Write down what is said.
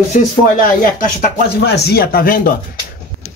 Se vocês forem olhar aí, a caixa tá quase vazia, tá vendo, ó?